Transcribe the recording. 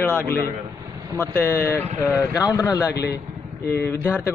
ಆಗಲಿ ಮತ್ತು ಗ್ರೌಂಡ್ನಲ್ಲಾಗಲಿ ಈ ವಿದ್ಯಾರ್ಥಿಗಳು.